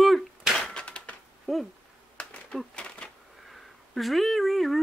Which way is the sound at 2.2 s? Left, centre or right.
Left.